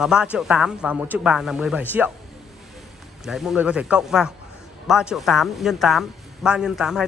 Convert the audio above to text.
3 triệu 8 và một chiếc bàn là 17 triệu. Đấy, mọi người có thể cộng vào 3 triệu 8 nhân 8, 3 nhân 8 24.